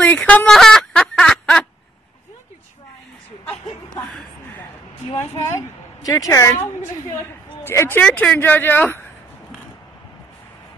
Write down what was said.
Come on! I feel like you're trying to. Do you want to try? It's your turn. Now I'm gonna feel like a fool. It's your turn, JoJo.